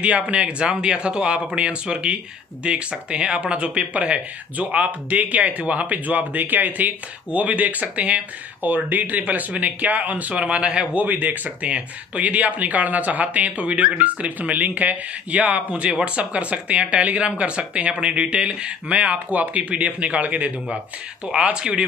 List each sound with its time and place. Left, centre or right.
0.0 s speech: right
8.6 s speech: right
10.4 s speech: right